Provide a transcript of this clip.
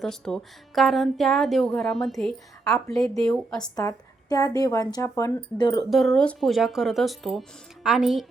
असतो, कारण त्या देवघरामध्ये आपले देव असतात. त्या देवांच्या पण दररोज पूजा करत असतो आणि.